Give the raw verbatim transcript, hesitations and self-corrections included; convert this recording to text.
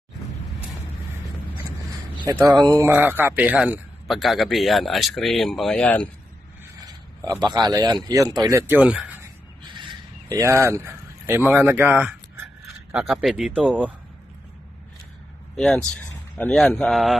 Ito ang mga kapehan pagkagabi yan, ice cream, mga yan. Uh, bakala yan. Yun, toilet yun. Ayan. May mga naga kakape dito. Oh. Ayan. Ano yan? Uh,